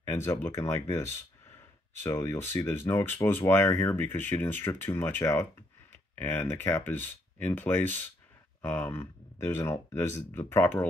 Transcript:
Ends up looking like this. So you'll see there's no exposed wire here because you didn't strip too much out, and the cap is in place. There's the proper